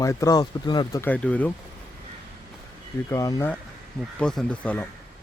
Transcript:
മൈത്ര ഹോസ്പിറ്റലിന് അടുത്തൊക്കെ ആയിട്ട് വരും ഈ കാണുന്ന 30 സെൻറ്റ് സ്ഥലം.